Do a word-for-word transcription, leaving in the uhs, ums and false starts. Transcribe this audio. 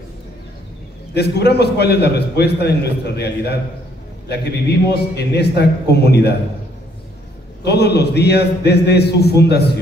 Descubramos cuál es la respuesta en nuestra realidad, la que vivimos en esta comunidad, todos los días desde su fundación.